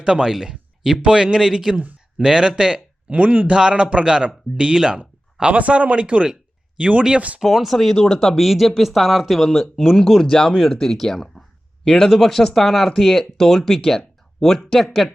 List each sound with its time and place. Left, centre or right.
0.0 s speech: right
3.1 s speech: right
3.6 s speech: right
4.9 s speech: right
7.3 s speech: centre
8.4 s speech: centre
10.0 s speech: centre